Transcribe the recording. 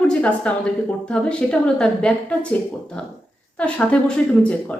যে কাজটা আমাদেরকে করতে হবে সেটা হলো তার ব্যাগটা চেক করতে হবে। তার সাথে বসেই তুমি চেক করো।